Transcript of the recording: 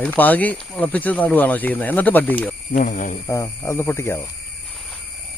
ഇത് പാകി മുളപ്പിച്ച് നടുവാണോ ചെയ്യുന്നത്? എന്നിട്ട് ബഡ് ചെയ്യുമോ? ഇതാണ് കായ്. ആ, അതൊന്ന് പൊട്ടിക്കാവോ?